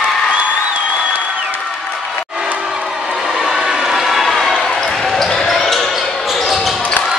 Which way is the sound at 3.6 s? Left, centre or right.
Centre.